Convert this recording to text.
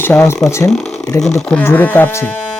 আওয়াজ পাচ্ছেন, এটা কিন্তু খুব জোরে কাঁপছে।